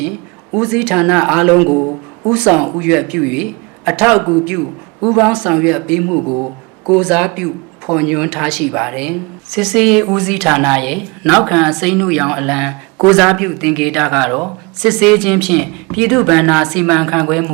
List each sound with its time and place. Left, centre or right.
0.5 s speech: right
9.5 s speech: centre